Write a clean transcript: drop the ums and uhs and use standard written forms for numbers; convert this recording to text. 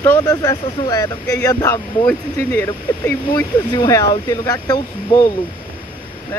Todas essas moedas, porque ia dar muito dinheiro, porque tem muitas de R$1, tem lugar que tem uns bolos, né?